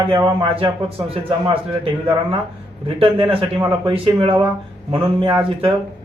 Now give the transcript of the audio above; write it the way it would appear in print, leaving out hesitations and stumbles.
यावा, माझ्या पतसंस्थेत जमा असलेल्या ठेवीदारांना रिटर्न देण्यासाठी मला पैसे मिळावा म्हणून मी आज इथं.